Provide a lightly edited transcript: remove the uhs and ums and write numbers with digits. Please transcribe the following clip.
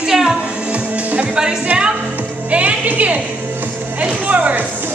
Down. Everybody's down. And begin. And forward.